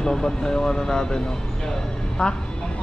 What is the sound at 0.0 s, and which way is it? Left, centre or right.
Speech, centre.